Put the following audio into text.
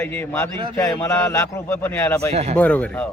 पाहिजे. माझी इच्छा आहे, मला लाख रुपये पण यायला पाहिजे. बरोबर आहे. हो.